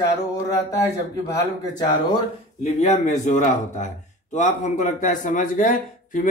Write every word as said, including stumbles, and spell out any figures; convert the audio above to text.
चारों ओर रहता है, जबकि वाल्व के चारों ओर लिबिया मेजोरा होता है। तो आप हमको लगता है समझ गए। फीमेल।